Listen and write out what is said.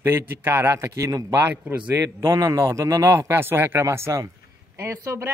De caráter aqui no bairro Cruzeiro, Dona Nor. Dona Nor, qual é a sua reclamação? É sobre